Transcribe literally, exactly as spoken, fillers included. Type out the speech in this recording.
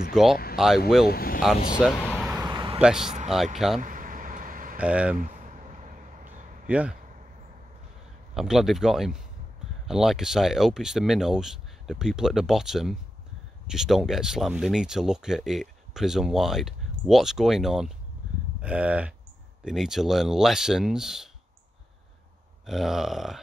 Got, I will answer best I can. Um, yeah, I'm glad they've got him. And like I say, I hope it's the minnows. The people at the bottom just don't get slammed. They need to look at it prison wide. What's going on? Uh, they need to learn lessons. Uh,